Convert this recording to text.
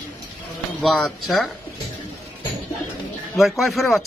বাচ্চা ভাই কয় ফেরে বাচ্চা?